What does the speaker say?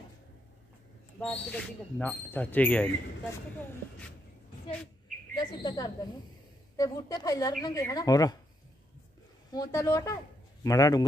बाहर की गड्डी। ना, चाचे के आए ने। चाचे के आए ने। सही ले सिद्धा कर देनी ते बूटे फैलणगे हना। होर। हुण तां लोट है। माड़ा डूंगा।